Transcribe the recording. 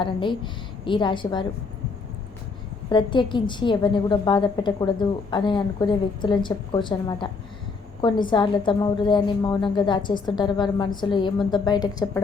ఈ రాశివారు. ప్రత్యేకించి ఎవరిని కూడా బాధ పెట్టకూడదు అని అనుకునే వ్యక్తులని చెప్పుకోవచ్చు అనమాట. కొన్నిసార్లు తమ హృదయాన్ని మౌనంగా దాచేస్తుంటారు. వారి మనసులో ఏముందో బయటకు చెప్పడం.